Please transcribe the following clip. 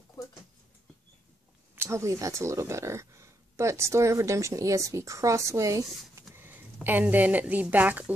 Quick. Hopefully that's a little better. But Story of Redemption ESV Crossway. And then the back.